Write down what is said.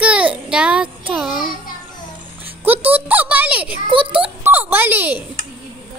Ke datang. Ku tutup balik. Ku tutup balik.